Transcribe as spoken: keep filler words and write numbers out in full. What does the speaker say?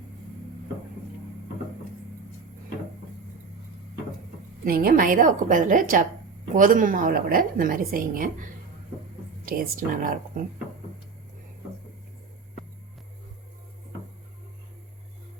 நீங்கள் மைதாவுக்கு பதிலாக சப் கோதுமை மாவில் கூட இந்த மாதிரி செய்யுங்க, டேஸ்ட் நல்லாயிருக்கும்.